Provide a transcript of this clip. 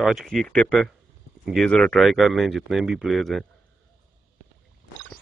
आज की एक टिप है, ये ज़रा ट्राई कर लें जितने भी प्लेयर्स हैं।